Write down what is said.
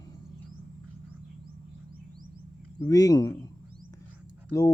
วิ่ง ลู